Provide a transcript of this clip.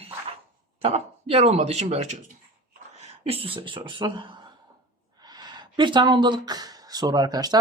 Tamam. Yer olmadığı için böyle çözdüm. Üslü sayı sorusu. Bir tane ondalık soru arkadaşlar.